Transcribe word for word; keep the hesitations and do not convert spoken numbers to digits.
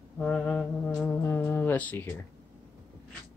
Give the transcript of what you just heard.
Uh, let's see here.